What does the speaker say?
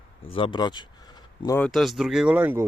Zabrać. No i też z drugiego lęgu.